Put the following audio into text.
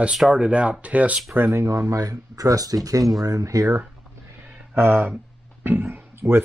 I started out test printing on my trusty Kingroon here with